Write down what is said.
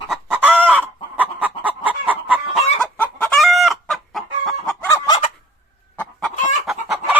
(no speech)